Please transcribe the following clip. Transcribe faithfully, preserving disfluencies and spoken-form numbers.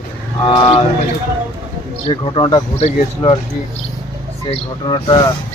আর যে ঘটনাটা ঘটে গিয়েছিল আর কি, সেই ঘটনাটা।